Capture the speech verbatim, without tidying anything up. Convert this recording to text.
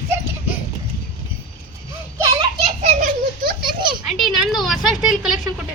Aunty, ನಂದು ಹೊಸ style collection ಕೊಟ್ಟೆ.